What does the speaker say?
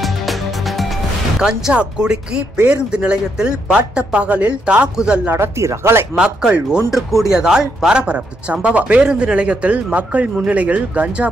கஞ்சா குடுக்கி பேருந்து நிலையத்தில் பட்ட பகலில் தாக்குதல் நடத்தி ரகளை. மக்கள் ஒன்று கூடியதால் பரபரப்பு சம்பவம். பேருந்து நிலையத்தில் மக்கள் முன்னிலையில் கஞ்சா